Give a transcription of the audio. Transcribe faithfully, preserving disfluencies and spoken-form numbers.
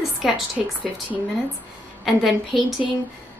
The sketch takes fifteen minutes, and then painting.